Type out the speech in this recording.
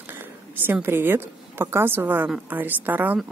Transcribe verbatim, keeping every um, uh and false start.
Всем привет! Показываем ресторан.